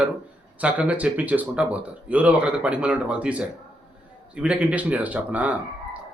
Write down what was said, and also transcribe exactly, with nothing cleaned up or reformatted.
చక్కగా చెప్పించేసుకుంటా పోతారు. ఎవరో ఒకరైతే పనికి మళ్ళీ ఉంటారు, వాళ్ళు తీసేయండి. ఈ వీడియోకి ఇంటెన్షన్ చేస్తారు చెప్పనా?